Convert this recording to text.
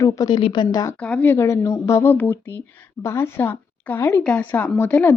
ರೂಪದಲ್ಲಿ ಬಂದ ಕಾವ್ಯಗಳನ್ನು ಭವಭೂತಿ, ಭಾಸ, ಕಾಳಿದಾಸ ಮೊದಲಾದ.